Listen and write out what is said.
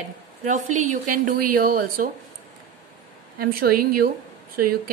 Roughly you can do here also. I am showing you so you